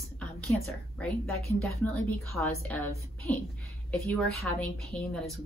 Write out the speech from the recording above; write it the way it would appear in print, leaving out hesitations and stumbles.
Cancer, right? That can definitely be cause of pain. If you are having pain that is